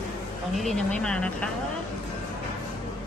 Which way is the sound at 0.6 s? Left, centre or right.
Centre.